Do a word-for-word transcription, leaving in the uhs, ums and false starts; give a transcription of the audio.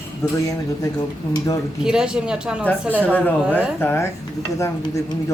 Dodajemy do tego pomidorki. Pire ziemniaczano-selerowe. Selerowe, tak. Dokładamy tutaj pomidorki.